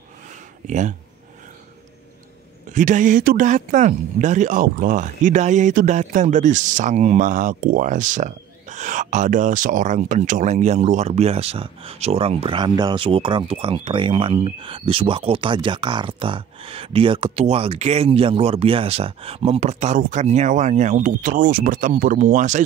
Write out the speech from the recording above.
Ya. Hidayah itu datang dari Allah. Hidayah itu datang dari Sang Maha Kuasa. Ada seorang pencoleng yang luar biasa, seorang berandal, seorang tukang preman di sebuah kota Jakarta. Dia ketua geng yang luar biasa, mempertaruhkan nyawanya untuk terus bertempur menguasai.